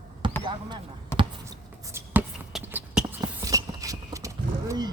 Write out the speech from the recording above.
พี่อาร์ตเขาแม่นนะ เฮ้ย